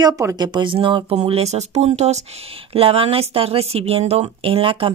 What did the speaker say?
Porque pues no acumulé esos puntos. La van a estar recibiendo en la campaña.